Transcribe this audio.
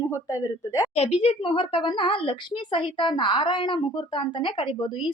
ಮುಹೂರ್ತವಿರುತ್ತದೆ. ಅಭಿಜಿತ್ ಮುಹೂರ್ತವನ್ನ ಲಕ್ಷ್ಮಿ ಸಹಿತ ನಾರಾಯಣ ಮುಹೂರ್ತ ಅಂತಾನೆ ಕರಿಬಹುದು. ಈ.